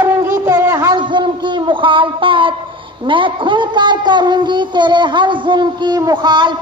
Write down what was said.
करूंगी तेरे हर जुल्म की मुखालफत, मैं खुलकर करूंगी तेरे हर जुल्म की मुखालफत।